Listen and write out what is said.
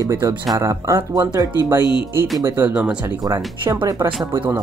By 12 sa harap at 130 by 80 by 12 naman sa likuran. Syempre, pares na po itong